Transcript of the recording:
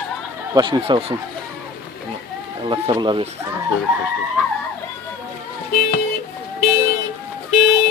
Başın sağ olsun. Allah sabırlar versin sana.